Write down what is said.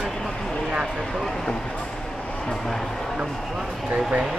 Đông quá. Cái vé.